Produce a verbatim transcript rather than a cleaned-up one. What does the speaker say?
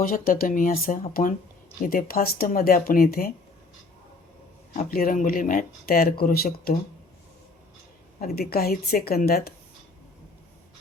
पाहू शकता तुम्ही, असं आपण इथे फास्टमध्ये आपण इथे आपली रंगोली मॅट तयार करू शकतो अगदी काहीच सेकंदात.